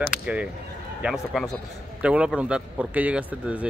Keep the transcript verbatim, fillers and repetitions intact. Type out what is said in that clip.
Que ya nos tocó a nosotros. Te vuelvo a preguntar, ¿por qué llegaste desde